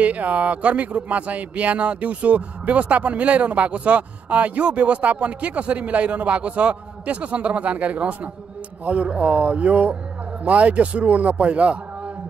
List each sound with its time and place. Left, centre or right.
0.0 s speech: right